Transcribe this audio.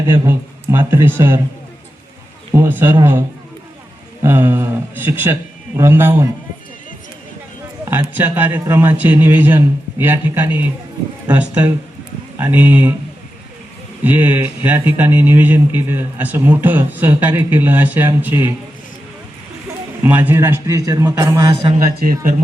प्राध्यापक म्हात्रे सर व सर्व शिक्षक वृंदावन, आजच्या कार्यक्रमाचे नियोजन या ठिकाणी प्रस्ताव आणि जे ह्या ठिकाणी नियोजन केलं, असं मोठं सहकार्य केलं, असे आमचे माजी राष्ट्रीय चर्मकार महासंघाचे कर्म.